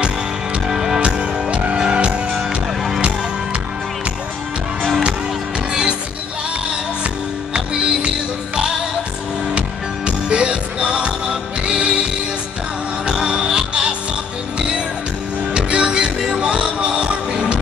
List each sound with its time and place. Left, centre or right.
0.7 s music: centre
1.0 s music: right
2.3 s music: centre
5.7 s music: right
9.5 s music: right
13.0 s music: right
15.5 s music: right